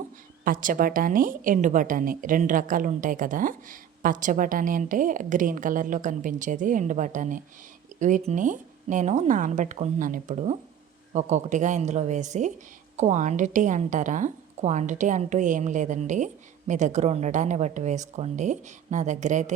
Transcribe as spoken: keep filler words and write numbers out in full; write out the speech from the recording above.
పచ్చ బఠానీ, ఎండు బఠానీ రెండు రకాలు ఉంటాయి కదా. పచ్చ బఠానీ అంటే గ్రీన్ కలర్లో కనిపించేది, ఎండు బఠానీ. వీటిని నేను నానబెట్టుకుంటున్నాను ఇప్పుడు ఒక్కొక్కటిగా ఇందులో వేసి. క్వాంటిటీ అంటారా, క్వాంటిటీ అంటూ ఏం లేదండి, మీ దగ్గర ఉండడాన్ని బట్టి వేసుకోండి. నా దగ్గర అయితే.